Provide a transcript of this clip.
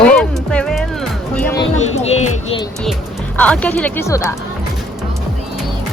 เซเว่นเย่เย่เย่เย่เอาแก้วที่เล็กที่สุดอ่ะ